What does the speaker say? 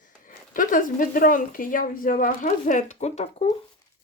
Тут з бедронки я взяла газетку таку.